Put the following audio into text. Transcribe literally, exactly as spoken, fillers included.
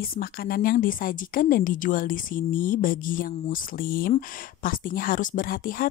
Makanan yang disajikan dan dijual di sini bagi yang muslim pastinya harus berhati-hati.